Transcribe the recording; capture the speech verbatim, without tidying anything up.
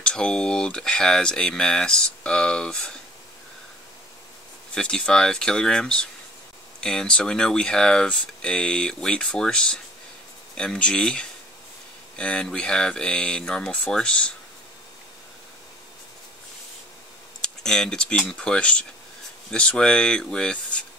Told has a mass of fifty-five kilograms, and so we know we have a weight force, M G, and we have a normal force, and it's being pushed this way with